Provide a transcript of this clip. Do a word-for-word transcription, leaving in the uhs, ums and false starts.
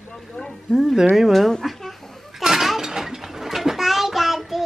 Mm, very well. Dad. Bye, Daddy.